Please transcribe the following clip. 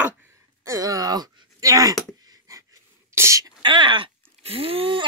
Oh.